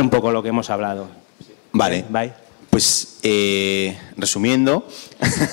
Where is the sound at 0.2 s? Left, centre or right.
Left.